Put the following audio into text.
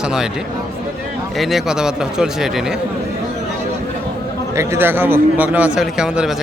নয় এটি, এই নিয়ে কথাবার্তা চলছে। এটি নিয়ে একটি দেখাবো বকনা বাচ্চাগুলি কেমন দরে বেচা।